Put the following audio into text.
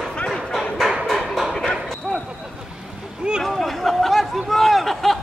Maximum!